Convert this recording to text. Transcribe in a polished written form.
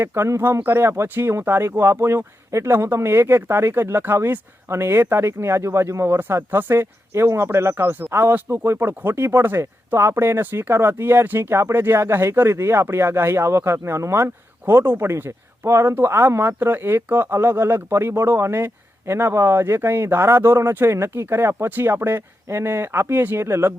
Confirm કર્યા પછી હું તારીખો આપું છું, એટલે હું તમને એક એક તારીખ જ લખાવીશ અને એ તારીખની આજુબાજુમાં વરસાદ થશે એવું આપણે લખાવશું. આ વસ્તુ કોઈ પણ ખોટી પડશે તો આપણે એને સ્વીકારવા તૈયાર છીએ કે આપણે જે આગાહી કરી હતી એ આપણી આગાહી આ વખતને અનુમાન ખોટું પડ્યું છે. પરંતુ આ માત્ર એક અલગ અલગ પરિબળો અને એના જે કંઈ ધારાધોરણો છે એ નક્કી કર્યા પછી આપણે એને આપીએ છીએ, એટલે લગભગ.